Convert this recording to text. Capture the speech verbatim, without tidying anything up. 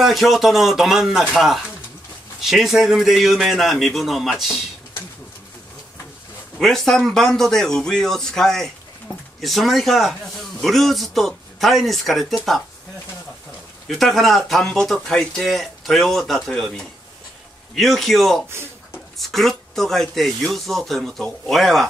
京都のど真ん中、新選組で有名な壬生の町。ウエスタンバンドで産湯を使い、いつの間にかブルーズとタイに好かれてた。豊かな田んぼと書いて豊田と読み、勇気を作ると書いて雄三と読むと、親は。